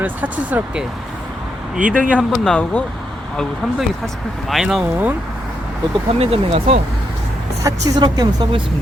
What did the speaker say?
사치스럽게 2등이 한 번 나오고, 아우 3등이 48 많이 나온 로또 판매점에 가서 사치스럽게 한번 써보겠습니다.